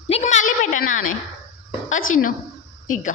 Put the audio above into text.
నీకు మళ్ళీ పెట్టానానే ఓ చిన్ను ఇగ్గో.